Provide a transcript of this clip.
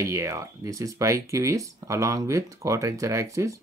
AR. This is phi q is along with quadrature axis.